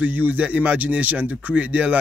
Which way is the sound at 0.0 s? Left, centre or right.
Right.